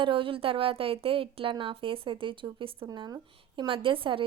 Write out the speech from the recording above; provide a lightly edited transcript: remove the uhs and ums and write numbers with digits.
రోజుల తర్వాత అయితే ఇట్లా నా ఫేస్ అయితే చూపిస్తున్నాను. ఈ మధ్య సరి.